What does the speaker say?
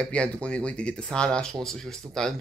Pihentünk még itt egyet a szálláshoz, és azt utána.